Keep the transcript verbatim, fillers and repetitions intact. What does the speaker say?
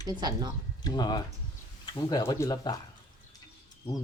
เป็นสันเนาะ อ๋อ ผมแขกก็จิรับตา